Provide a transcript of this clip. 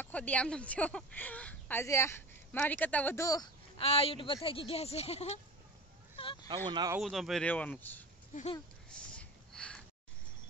આખો દી આમ નામ થયો. આજે મારી કરતા વધુ આ યુટ્યુબર થઈ ગયા છે. આવું ના આવું તો ભાઈ રહેવાનું છે.